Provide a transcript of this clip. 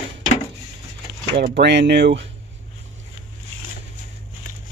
We got a brand new